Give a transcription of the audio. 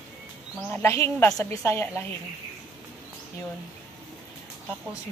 Mga lahing ba sa Bisaya, lahing. Yun. Tapos